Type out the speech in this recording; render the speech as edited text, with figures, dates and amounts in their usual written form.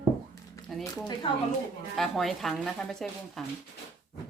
อันนี้กุ้ง ไปเข้ากับลูก อ่ะหอยถังนะคะ ไม่ใช่กุ้งถัง